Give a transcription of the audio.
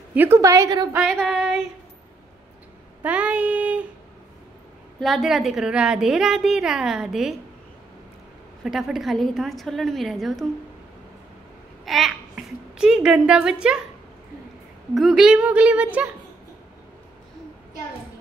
ये को बाय करो, bye bye bye, Radhe Radhe करो, राधे राधे राधे। फटाफट खा लेगी तो छोलन में रह जाओ तुम। जी गंदा बच्चा, गूगली मुगली बच्चा।